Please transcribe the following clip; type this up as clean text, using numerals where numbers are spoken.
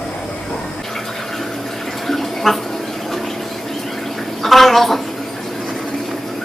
একটা বানানো হয়ে গেছে।